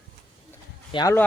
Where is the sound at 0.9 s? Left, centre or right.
Centre.